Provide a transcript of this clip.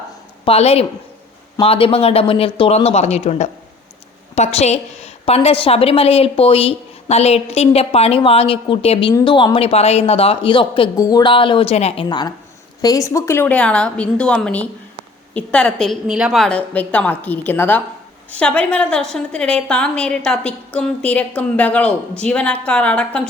പലരും മാധ്യമങ്ങളുടെ മുന്നിൽ തുറന്നു പറഞ്ഞിട്ടുണ്ട്. പക്ഷേ പണ്ട് ശബരിമലയിൽ പോയി നല്ല എട്ടിന്റെ പണി വാങ്ങിക്കൂട്ടിയ ബിന്ദു അമ്മിണി പറയുന്നത് ഇതൊക്കെ ഗൂഢാലോചന എന്നാണ്. ഫേസ്ബുക്കിലൂടെയാണ് ബിന്ദു അമ്മിണി ഇത്തരത്തിൽ നിലപാട് വ്യക്തമാക്കിയിരിക്കുന്നത്. ശബരിമല ദർശനത്തിനിടെ താൻ നേരിട്ട തിക്കും തിരക്കും ബഹളവും ജീവനക്കാർ അടക്കം.